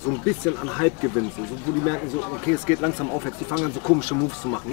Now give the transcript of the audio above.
So ein bisschen an Hype gewinnen, so, wo die merken so, okay, es geht langsam aufwärts, die fangen an so komische Moves zu machen.